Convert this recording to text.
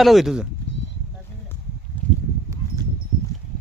झालं होय तुझं?